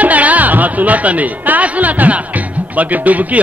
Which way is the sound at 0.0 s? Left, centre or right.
Right.